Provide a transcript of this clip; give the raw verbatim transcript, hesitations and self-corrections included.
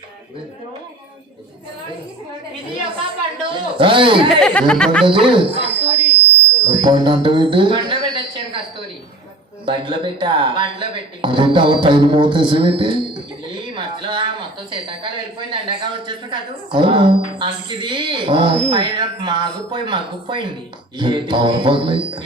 ఇది ఒక పండు. ఏయ్, ఏం పండు అది? కస్తూరి. మరి పండు అంటే ఏంటి? బండిలో పెట్టి వచ్చాను కస్తూరి. బండిలో పెట్టా. బండిలో పెట్టి. అదేంటి అలా పైన మూతేసేవేంటి? ఇది మధ్యలో మొత్తం శీతాకాలం వెళ్ళిపోయింది, ఎండాకాలం వచ్చేస్తుంది కాదు. అవును. అందుకు ఇది ఆ. పైన మాగుపోయి మగ్గుపోయింది. ఏంటి? తమలపాకులు.